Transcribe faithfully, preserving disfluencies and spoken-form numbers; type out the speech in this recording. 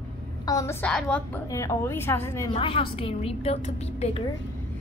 On the sidewalk, but And all these houses, and my house is getting rebuilt to be bigger.